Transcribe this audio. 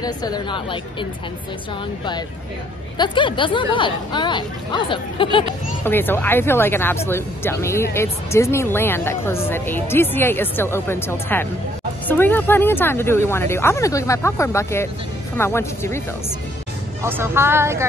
So they're not like intensely strong, but that's good. That's not bad. All right, awesome. Okay, so I feel like an absolute dummy. It's Disneyland that closes at 8. DCA is still open till 10. So we got plenty of time to do what we want to do. I'm gonna go get my popcorn bucket for my 150 refills. Also, hi,